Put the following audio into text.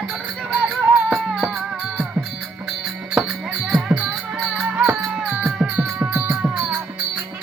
தொடர்ந்து வரும்.